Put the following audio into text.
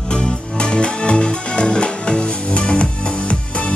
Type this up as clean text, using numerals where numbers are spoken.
(no speech)